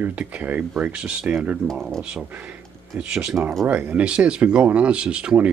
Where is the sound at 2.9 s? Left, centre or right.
Centre.